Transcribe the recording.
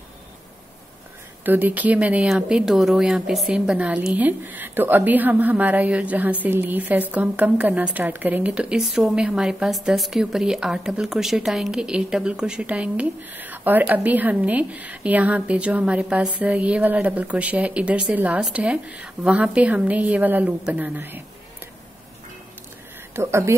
तो देखिए मैंने यहाँ पे 2 रो यहाँ पे सेम बना ली हैं। तो अभी हम हमारा ये जहाँ से लीफ है इसको हम कम करना स्टार्ट करेंगे। तो इस रो में हमारे पास 10 के ऊपर ये 8 डबल क्रोशेट आएंगे, 8 डबल क्रोशेट आएंगे। और अभी हमने यहाँ पे जो हमारे पास ये वाला डबल क्रोशिया है इधर से लास्ट है वहां पे हमने ये वाला लूप बनाना है। तो अभी